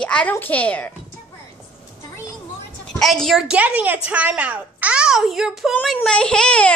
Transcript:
I don't care. And you're getting a timeout. Ow, you're pulling my hair.